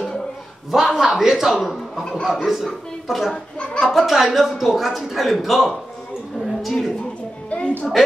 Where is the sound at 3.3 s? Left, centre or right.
Centre.